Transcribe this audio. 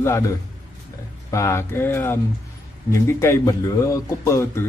Ra đời. Và những cái cây bật lửa copper từ.